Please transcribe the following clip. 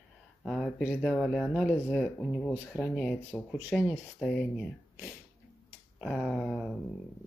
Передавали анализы, у него сохраняется ухудшение состояния.